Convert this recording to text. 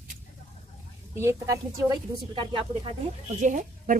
तो ये एक प्रकार की मिर्ची हो गई। दूसरी प्रकार की आपको दिखाते हैं, और ये है।